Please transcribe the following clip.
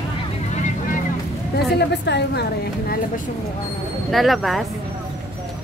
Nasa labas tayo, Mare. Nalabas yung mukha natin. Nalabas?